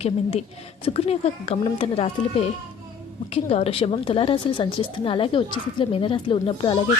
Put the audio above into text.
ముఖ్యమైనది. శుక్రుని యొక్క గమనం తన రాశులపై ముఖ్యంగా వృషభం, తులారాశులు సంచరిస్తున్న అలాగే ఉచ్చస్థితిలో మీనరాశిలో ఉన్నప్పుడు అలాగే.